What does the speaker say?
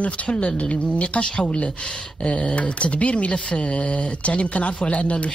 نفتحوا النقاش حول تدبير ملف التعليم. كنعرفوا على أن.